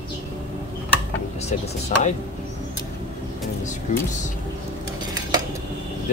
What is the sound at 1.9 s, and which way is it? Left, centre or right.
Speech, left.